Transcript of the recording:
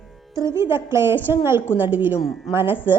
ത്രിവിധ ക്ലേശങ്ങൾക്കു നടുവിലും മനസ്സ്.